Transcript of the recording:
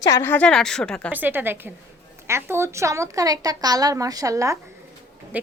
4800 টাকা। এটা দেখেন, এত চমৎকার একটা কালার মাশাআল্লাহ।